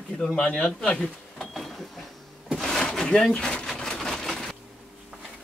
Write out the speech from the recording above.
Normalnie, a taki zięć.